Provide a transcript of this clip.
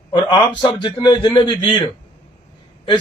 اور آپ سب جنے وی ویر۔